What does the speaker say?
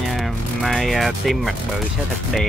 Hôm nay team mặt bự sẽ thực địa.